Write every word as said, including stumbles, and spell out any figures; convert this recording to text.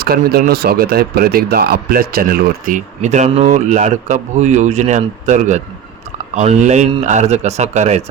नमस्कार मित्रांनो, स्वागत आहे परत एकदा आपल्याच चॅनलवरती. मित्रांनो, लाडका भाऊ योजनेअंतर्गत ऑनलाईन अर्ज कसा करायचा?